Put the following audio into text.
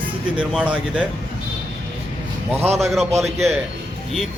ಸ್ಥಿತಿ ನಿರ್ಮಾಣ ಆಗಿದೆ. ಮಹಾನಗರ ಪಾಲಿಕೆ ಈ.